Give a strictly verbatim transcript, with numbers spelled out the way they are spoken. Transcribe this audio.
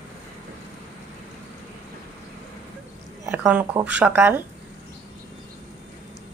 এখন খুব সকাল।